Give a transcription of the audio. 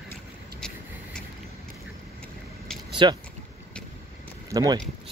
Все. Домой.